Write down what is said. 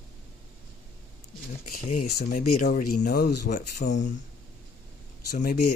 Okay, so maybe it already knows what phone. So maybe